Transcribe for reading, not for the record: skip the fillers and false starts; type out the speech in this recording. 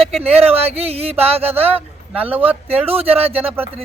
ಅದಕ್ಕೆ ನೇರವಾಗಿ ಈ ಭಾಗದ 42 ಜನ ಜನಪ್ರತಿನಿಧಿ.